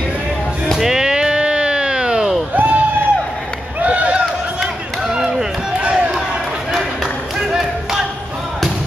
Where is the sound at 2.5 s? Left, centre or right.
Right.